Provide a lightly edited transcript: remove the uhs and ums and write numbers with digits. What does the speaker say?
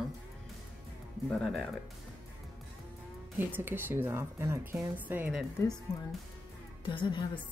But I doubt it. He took his shoes off, and I can say that this one doesn't have a